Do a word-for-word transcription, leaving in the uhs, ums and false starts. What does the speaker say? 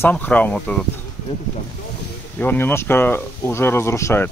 Сам храм вот этот. И он немножко уже разрушается.